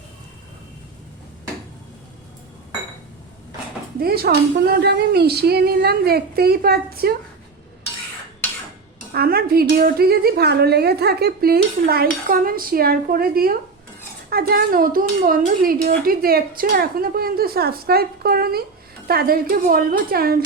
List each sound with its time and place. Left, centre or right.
4.0 s speech: right
9.1 s a woman's voice: right